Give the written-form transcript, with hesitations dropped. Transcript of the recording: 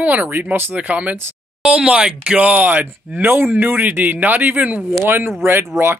I want to read most of the comments. Oh my god! No nudity, not even one red rock.